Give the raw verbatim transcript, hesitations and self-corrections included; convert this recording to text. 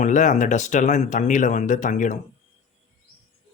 அந்த டஸ்ட்டெல்லாம் இந்த தண்ணியில் வந்து தங்கிடும்.